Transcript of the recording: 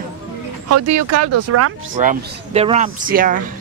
How do you call those ramps? Ramps. The ramps, yeah.